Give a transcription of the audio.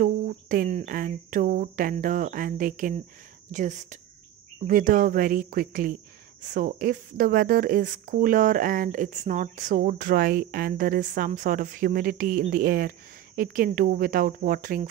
Too thin and too tender, and they can just wither very quickly. So if the weather is cooler and it's not so dry and there is some sort of humidity in the air, it can do without watering.